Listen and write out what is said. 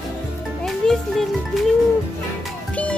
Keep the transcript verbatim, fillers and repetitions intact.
And this little blue.